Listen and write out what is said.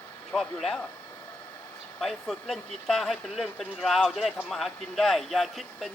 ชอบอยู่แล้ว ไปฝึกเล่นกีตาร์ให้เป็นเรื่องเป็นราว จะได้ทำมาหากินได้ อย่าคิดเป็น